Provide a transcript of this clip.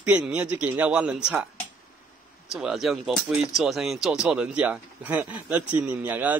变，没有就给人家万人插，做了这样多不会做生意，做错人家，那今年两个。